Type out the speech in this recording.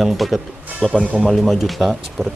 Yang paket 8,5 juta seperti